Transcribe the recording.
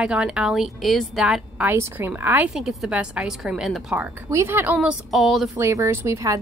Diagon Alley is that ice cream. I think it's the best ice cream in the park. We've had almost all the flavors. We've had